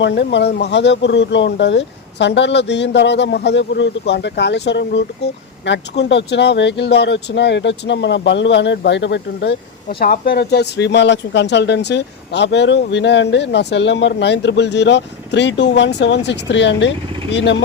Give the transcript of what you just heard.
అండి. మన మహాదేవ్పూర్ రూట్లో ఉంటుంది. సెంటర్లో దిగిన తర్వాత మహాదేవ్పూర్ రూట్కు అంటే కాళేశ్వరం రూట్కు నడుచుకుంటూ వచ్చినా, వెహికల్ ద్వారా వచ్చినా, ఎటు వచ్చినా మన బండ్లు అనేది బయట పెట్టి ఉంటాయి. మా షాప్ పేరు వచ్చేసి శ్రీ మహాలక్ష్మి కన్సల్టెన్సీ. నా పేరు వినయ్ అండి. నా సెల్ నెంబర్ 9000321763 అండి. ఈ నెంబర్.